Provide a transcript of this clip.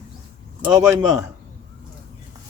나와봐, 임마.